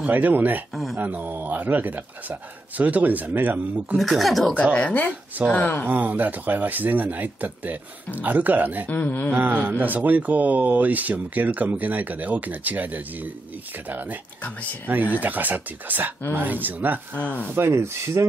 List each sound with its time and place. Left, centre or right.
0.0 s speech: right
4.0 s speech: centre
4.7 s a sound: centre
5.6 s speech: left
5.9 s speech: right
8.8 s a sound: left
9.3 s speech: right
15.1 s speech: right
17.1 s a sound: left
17.6 s rub: right